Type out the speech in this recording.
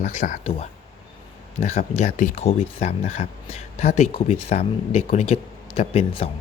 รักษาตัว นะครับ อย่าติดโควิดซ้ำนะครับ ถ้าติดโควิดซ้ำเด็กคนนี้จะเป็น2